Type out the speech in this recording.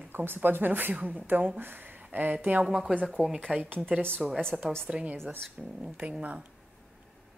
Como você pode ver no filme. Então, tem alguma coisa cômica aí que interessou, essa tal estranheza. Acho que não tem uma.